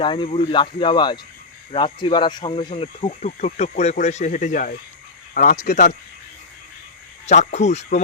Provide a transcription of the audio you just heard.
ডাইনি বুড়ির লাঠির আওয়াজ রাত্রি বাড়ার সঙ্গে সঙ্গে ঠুক ঠুক ঠুক ঠুক করে করে সে হেঁটে যায়। আর আজকে তার চাক্ষুষ।